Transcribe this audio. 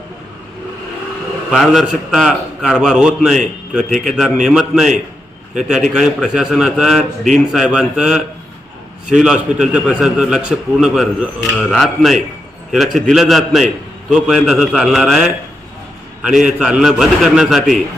पारदर्शकता कारभार होत नाही किंवा ठेकेदार नेमत नाही, हे त्या ठिकाणी प्रशासनाचं, डीन साहेबांचं, सिव्हिल हॉस्पिटलचं प्रशासनाचं लक्ष पूर्ण राहत नाही, हे लक्ष दिलं जात नाही, तोपर्यंत असं चालणार आहे. आणि हे चालणं बंद करण्यासाठी.